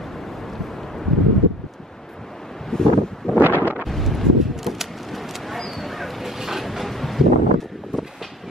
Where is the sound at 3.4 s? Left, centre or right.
Right.